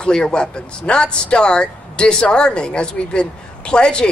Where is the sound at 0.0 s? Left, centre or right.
Left.